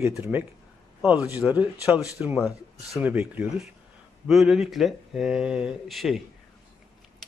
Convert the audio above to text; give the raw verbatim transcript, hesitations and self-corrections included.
Getirmek, alıcıları çalıştırmasını bekliyoruz. Böylelikle ee, şey.